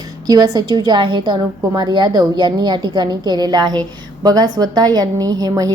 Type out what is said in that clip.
किंवा सचिव जे आहेत अनुप कुमार यादव यांनी या ठिकाणी केलेलं आहे. बघा, स्वतः यांनी हे महिला.